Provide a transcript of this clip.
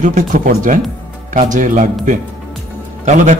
নিরপেক্ষ পর্যায়ে কাজে লাগবে। তাহলে দেখো।